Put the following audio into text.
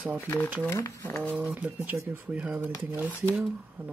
Out later on. Let me check if we have anything else here. No.